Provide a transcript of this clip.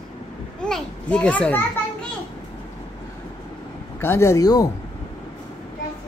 नहीं। ये कैसा है? कहाँ जा रही हो?